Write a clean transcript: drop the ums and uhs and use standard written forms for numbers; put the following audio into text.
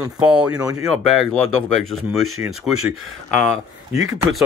fall. You know, bags, a lot of duffel bags just mushy and squishy. You can put